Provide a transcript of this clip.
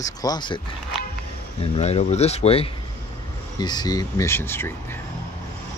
Closet. And right over this way, you see Mission Street.